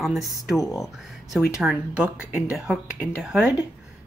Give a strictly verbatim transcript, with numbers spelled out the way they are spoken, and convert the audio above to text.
On the stool. So we turned book into hook into hood.